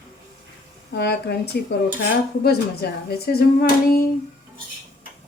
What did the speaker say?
આ ક્રન્ચી પરોઠા ખૂબ જ મજા આવે છે જમવાની.